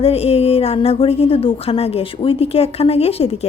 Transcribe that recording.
এই রান্নাঘরে কিন্তু দুখানা গ্যাস, ওইদিকে একখানা গ্যাস, এদিকে।